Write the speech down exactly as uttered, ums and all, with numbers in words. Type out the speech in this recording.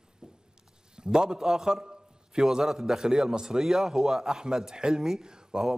ضابط آخر في وزارة الداخلية المصرية هو أحمد حلمي، وهو.